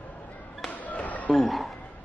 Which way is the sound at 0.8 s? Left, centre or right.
Left.